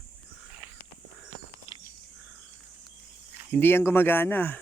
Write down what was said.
Hindi yan gumagana.